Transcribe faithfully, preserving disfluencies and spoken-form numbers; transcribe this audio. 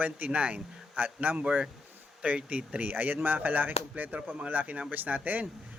twenty-nine at number thirty-three. Ayan mga kalaki, kompleto po mga lucky numbers natin.